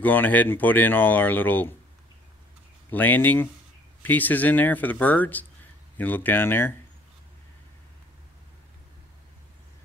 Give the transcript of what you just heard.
Gone ahead and put in all our little landing pieces in there for the birds. You look down there.